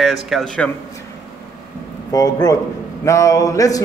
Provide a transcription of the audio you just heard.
Calcium for growth. Now let's